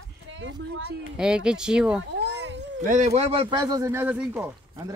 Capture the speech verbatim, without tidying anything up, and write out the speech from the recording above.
No manches. Eh, qué chivo. Le devuelvo el peso si me hace cinco. Andrés.